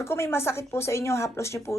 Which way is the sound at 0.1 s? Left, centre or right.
Left.